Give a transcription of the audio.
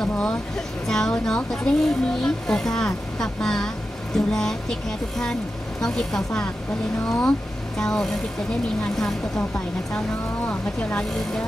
ບໍ່ ເຈົ້າເນາະ ກໍຈະໄດ້ມີโอกาสกลับมาดูแลเทคแคร์ทุกท่าน น้องทิพย์ก็ฝากไว้เลยเนาะ เจ้า น้องทิพย์จะได้มีงานทำต่อๆ ไปนะเจ้าเนาะ มาเที่ยวลาวอย่าลืมเด้